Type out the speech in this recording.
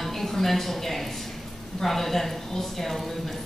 Incremental gains rather than whole-scale movements.